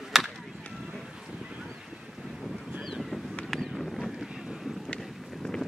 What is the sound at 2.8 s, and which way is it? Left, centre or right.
Boat, centre.